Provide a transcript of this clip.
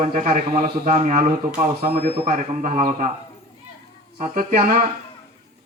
कार्यक्रमाला सुद्धा आम्ही आलो होतो. पावसामध्ये तो कार्यक्रम झाला होता. सातत्यानं.